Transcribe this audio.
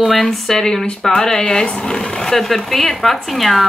Influenceri un vispārējais. Tad par pieri paciņām.